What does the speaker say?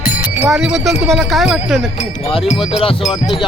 वारीबद्दल तुम्हाला काय वाटतं नक्की? वारीबद्दल असं वाटतं की.